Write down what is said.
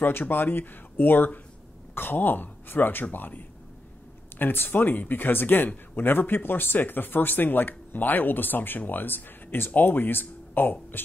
Throughout your body or calm throughout your body. And it's funny because, again, whenever people are sick, the first thing, like my old assumption was, is always, oh, it's